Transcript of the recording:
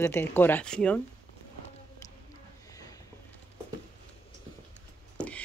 De decoración.